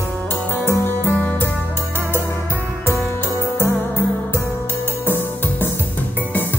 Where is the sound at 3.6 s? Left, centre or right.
Left.